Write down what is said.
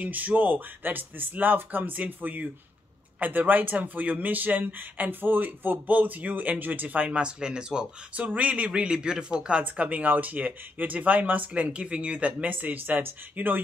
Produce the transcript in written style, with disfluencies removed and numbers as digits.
Ensure that this love comes in for you at the right time for your mission and for both you and your divine masculine as well. So really, really beautiful cards coming out here. Your divine masculine giving you that message that, you know,